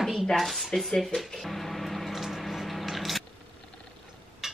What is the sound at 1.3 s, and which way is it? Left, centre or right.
Music, centre.